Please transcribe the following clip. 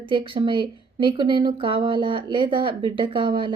ప్రత్యక్షమై నీకు నేను కావాలా లేదా బిడ్డ కావాలా?